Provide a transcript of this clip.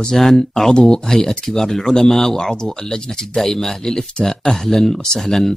الفوزان، عضو هيئة كبار العلماء وعضو اللجنة الدائمة للإفتاء. أهلا وسهلا.